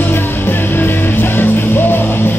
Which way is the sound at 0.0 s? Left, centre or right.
Left.